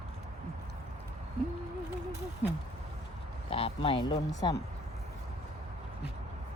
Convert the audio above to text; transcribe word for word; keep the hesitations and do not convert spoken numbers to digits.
กาบใหม่ล้นซ้ำ